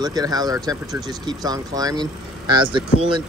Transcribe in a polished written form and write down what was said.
Look at how our temperature just keeps on climbing as the coolant